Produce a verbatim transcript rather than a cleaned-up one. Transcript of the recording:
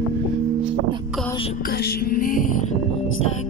На коже кашемир.